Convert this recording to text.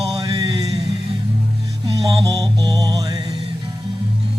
Ой, мамо, ой.